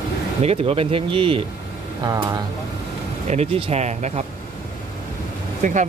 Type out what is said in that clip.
นี่ก็ถือว่าเป็นเทคโนโลยี Energy Share นะครับ ซึ่งคาด